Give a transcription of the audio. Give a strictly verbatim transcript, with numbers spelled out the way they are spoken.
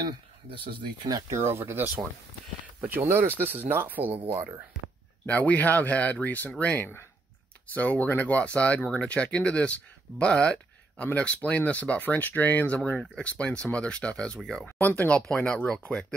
This is the connector over to this one. But you'll notice this is not full of water. Now we have had recent rain. So we're gonna go outside and we're gonna check into this, but I'm gonna explain this about French drains, and we're gonna explain some other stuff as we go. One thing I'll point out real quick.